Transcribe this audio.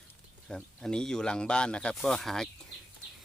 ครับ อันนี้อยู่หลังบ้านนะครับ ก็หา